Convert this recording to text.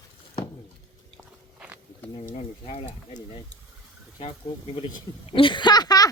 กินน้ำนอนลูกเช้าละได้นี่ได้ ลูกเช้ากุ๊กนี่บ่ได้กิน